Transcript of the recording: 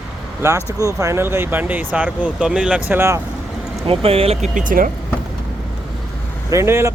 లాస్ట్కు ఫైనల్గా ఈ బండి సార్కు 9,30,000కి ఇప్పించిన. 2000.